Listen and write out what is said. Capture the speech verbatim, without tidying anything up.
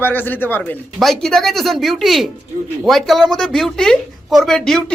ভাইয়ের কাছে নিতে পারবেন। ভাই, কি দেখাইতেছেন? বিউটি, হোয়াইট কালারের মধ্যে বিউটি করবে ডিউটি।